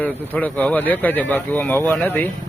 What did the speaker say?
થોડોક હવા દેખાય છે, બાકી આમ હવા નથી.